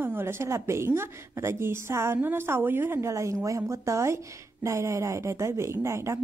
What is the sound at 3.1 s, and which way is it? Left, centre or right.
A woman's voice, right.